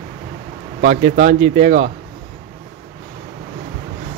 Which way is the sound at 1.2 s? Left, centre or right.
Right.